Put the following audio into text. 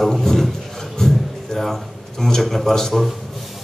Která k tomu řekne pár slov.